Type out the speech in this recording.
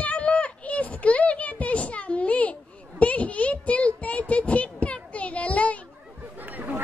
School গেটের সামনে, দেখি চুলটা একটু ঠিকঠাক কইরা লই।